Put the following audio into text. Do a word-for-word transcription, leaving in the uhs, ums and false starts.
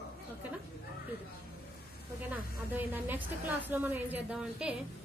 ఓకేనా? ఇది ఓకేనా, అర్థమైందా? నెక్స్ట్ క్లాస్లో మనం ఏం చేద్దామంటే.